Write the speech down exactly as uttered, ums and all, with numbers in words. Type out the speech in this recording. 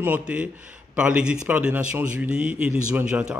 Par les experts des Nations Unies et les O N G internationales.